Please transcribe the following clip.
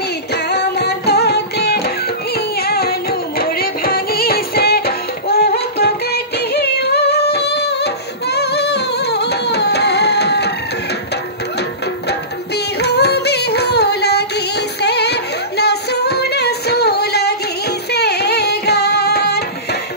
মিঠা মাততে হিয়ানো মোৰ ভাঙিছে, অ ককাইটি অ। বিহু বিহু লাগিছে, নাচো নাচো লাগিছে গান।